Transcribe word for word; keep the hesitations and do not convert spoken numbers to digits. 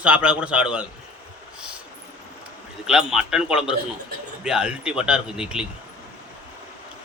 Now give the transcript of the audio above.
சாப்பிடாத கூட சாப்பிடுவாங்க. இதுக்கெல்லாம் மட்டன் குழம்பு இருக்கணும். அப்படியே அல்டிமேட்டாக இருக்கும் இந்த இட்லிக்கு.